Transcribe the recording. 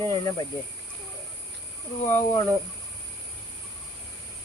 എന്നെ പറ്റിയേ? ഒരു പാവമാണ്.